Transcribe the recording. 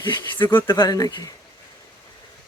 কিছু করতে পারে নাকি।